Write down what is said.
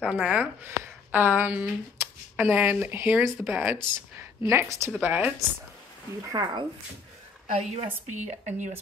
Down there. And then here is the bed. Next to the bed, you have a USB and